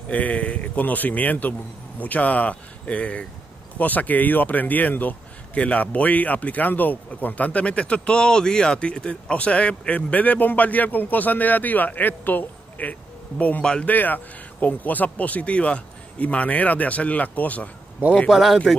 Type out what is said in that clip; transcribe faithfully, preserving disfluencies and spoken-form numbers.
Eh, conocimiento, muchas eh, cosas que he ido aprendiendo, que las voy aplicando constantemente. Esto es todo día. O sea, en vez de bombardear con cosas negativas, esto eh, bombardea con cosas positivas y maneras de hacer las cosas. Vamos para adelante.